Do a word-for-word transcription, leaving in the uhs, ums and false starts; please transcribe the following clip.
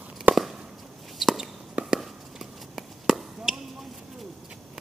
Seven one two.